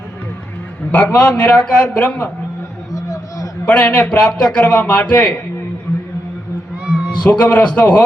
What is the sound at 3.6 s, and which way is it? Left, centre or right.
A man's voice, centre.